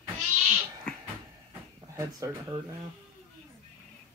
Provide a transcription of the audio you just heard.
My head's starting to hurt now.